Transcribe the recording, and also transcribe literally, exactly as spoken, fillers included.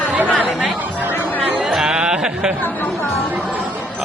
ไม่ผ่านเลยไหม อ่า